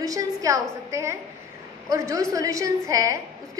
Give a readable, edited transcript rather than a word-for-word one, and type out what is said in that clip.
Solutions क्या हो सकते हैं और जो सॉल्यूशंस है उसके।